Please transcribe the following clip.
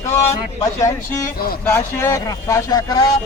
51, 580, 601, 611.